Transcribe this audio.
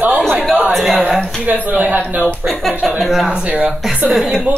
Oh my god, yeah. You guys literally had no break from each other. Yeah. Zero. So then when you moved